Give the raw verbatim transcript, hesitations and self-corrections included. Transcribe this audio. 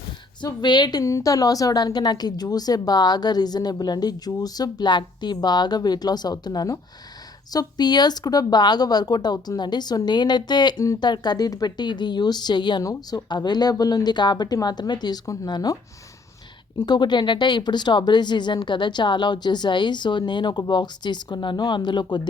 So wait ఇంత loss అవ్వడానికి నాకు ఈ జ్యూసే బాగా రీజనబుల్ అండి. Juice, black tea బాగా వెయిట్ లాస్ అవుతున్నాను. సో పియర్స్ కూడా బాగా వర్కౌట్ అవుతుందండి. సో నేనైతే ఇంత ఖరీదు పెట్టి ఇది యూస్ చెయ్యను. సో అవైలబుల్ ఉంది కాబట్టి మాత్రమే తీసుకుంటున్నాను. ఇంకొకటి ఏంటంటే ఇప్పుడు స్ట్రాబెర్రీ సీజన్ కదా, చాలా వచ్చేసాయి. సో నేను ఒక బాక్స్ తీసుకున్నాను, అందులో కొద్ది.